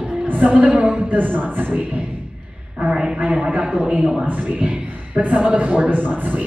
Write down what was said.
Some of the room does not squeak. All right, I know, I got a little anal last week, but some of the floor does not squeak.